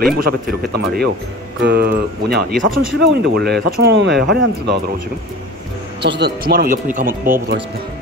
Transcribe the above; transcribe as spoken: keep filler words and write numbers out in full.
레인보우 샤베트 이렇게 했단 말이에요. 그 뭐냐, 이게 사천칠백 원인데 원래 사천 원에 할인한 줄 나오더라고 지금. 자, 어쨌든 두 마리만 이어보니까 한번 먹어보도록 하겠습니다.